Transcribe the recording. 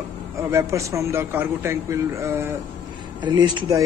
Vapors from the cargo tank will release to the